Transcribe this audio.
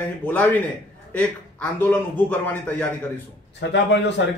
અહીં બોલાવીને એક આંદોલન ઊભું કરવાની તૈયારી કરીશું. છતાં પણ જો સરકાર